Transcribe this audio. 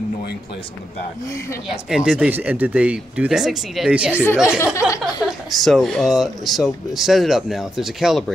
Annoying place on the back. Yes. And did they do that? They succeeded. They succeeded. Okay. So set it up now. If there's a calibration.